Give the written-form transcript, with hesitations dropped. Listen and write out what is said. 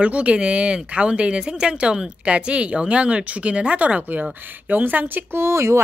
결국에는 가운데 있는 생장점까지 영향을 주기는 하더라고요. 영상 찍고 요.